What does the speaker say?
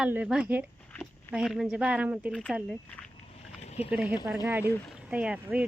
चाललोय बाहेर. बाहेर म्हणजे बारामतीला चाललोय. इकडे हे पार गाडी तयार.